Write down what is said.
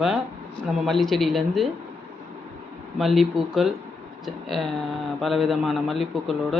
நம்ம மல்லி செடியிலேருந்து மல்லிப்பூக்கள், பலவிதமான மல்லிப்பூக்களோட.